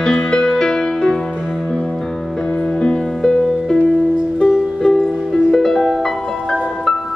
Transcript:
(no speech)